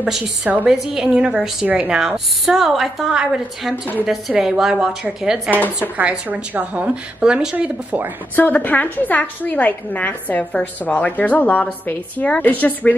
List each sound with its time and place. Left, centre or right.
0.0 s a woman's voice: centre
8.4 s a woman's voice: left